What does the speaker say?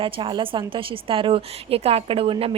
చాలా సంతోషిస్తారు. ఇక అక్కడ ఉన్న.